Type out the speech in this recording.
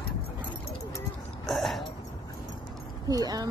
PM.